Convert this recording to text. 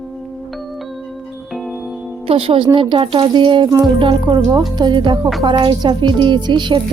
তো সজনের ডাঁটা দিয়ে মুগ ডাল করব। তো যে দেখো কড়াই চাপিয়ে দিয়েছি, সেদ্ধ।